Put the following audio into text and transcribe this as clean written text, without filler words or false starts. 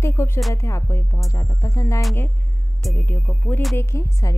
ही खूबसूरत है, आपको ये बहुत ज़्यादा पसंद आएंगे। तो वीडियो को पूरी देखें, सारी।